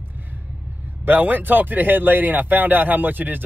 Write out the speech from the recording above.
But I went and talked to the head lady and I found out how much it is to